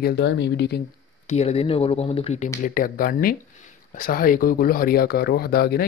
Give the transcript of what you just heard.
කියලා තමයි මේ වීඩියෝ එකෙන් කියලා දෙන්නේ. ඔයගොල්ලෝ කොහොමද ෆ්‍රී ටෙම්ප්ලේට් එකක් ගන්නෙ සහ ඒක ඔයගොල්ලෝ හරියාකාරව හදාගෙන.